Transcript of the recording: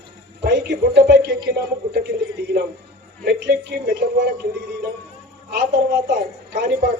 పైకి గుట్టపైకి ఎక్కినాము, గుట్ట కిందికి దిగినాము, మెట్లెక్కి మెట్ల ద్వారా కిందికి దిగినాము. ఆ తర్వాత కాణిపాక.